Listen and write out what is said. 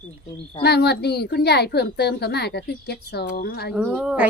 มางวดนี้คุณยายเพิ่มเติมเข้ามาก็คือ72อายุ เออ